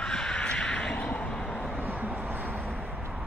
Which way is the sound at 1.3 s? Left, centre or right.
Centre.